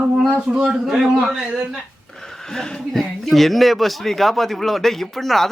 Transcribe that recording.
போனா சுடுகாட்டுக்கு தான் போகலாம். என்னைய ஃபர்ஸ்ட் நீ காப்பாத்தி உள்ள. டேய், எப்படின்னா.